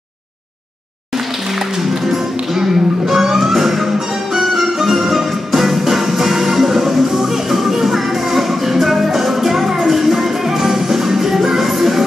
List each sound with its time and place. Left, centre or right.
1.8 s music: centre